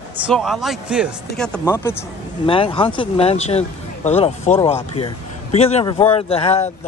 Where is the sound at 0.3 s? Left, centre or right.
Centre.